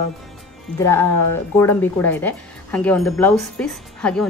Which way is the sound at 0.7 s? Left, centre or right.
Centre.